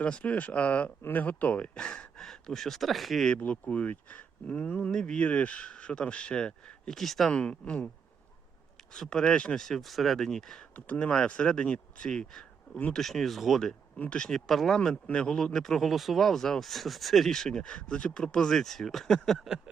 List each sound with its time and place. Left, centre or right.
0.0 s speech: centre
3.3 s speech: centre
4.9 s speech: centre
7.3 s speech: centre
8.9 s speech: centre
10.8 s speech: centre
14.8 s speech: centre